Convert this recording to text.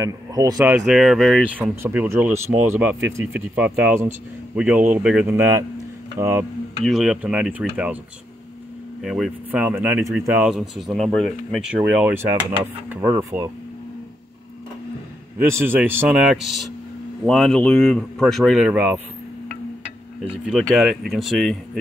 And hole size there varies from, some people drill it as small as about 50, 55 thousandths. We go a little bigger than that, usually up to 93 thousandths. And we've found that 93 thousandths is the number that makes sure we always have enough converter flow. This is a Sunex line to lube pressure regulator valve. As if you look at it, you can see it